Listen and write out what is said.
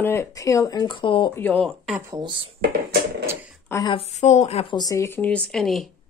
To peel and core your apples. I have 4 apples here. You can use any.